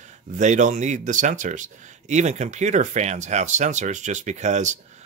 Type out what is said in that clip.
They don't need the sensors. Even computer fans have sensors just because.